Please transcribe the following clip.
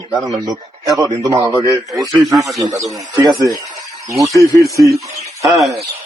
কারণ হলো এতদিন তোমার লগে ঘুরছি ফিরছি, ঠিক আছে, ঘুরছি ফিরছি, হ্যাঁ।